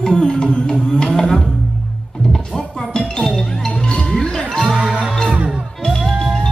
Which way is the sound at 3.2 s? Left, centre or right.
Centre.